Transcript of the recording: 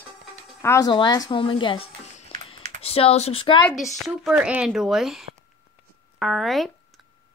I was the last moment guess. So subscribe to Super Andoy. Alright.